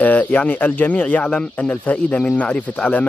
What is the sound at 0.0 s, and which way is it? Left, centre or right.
Speech, centre.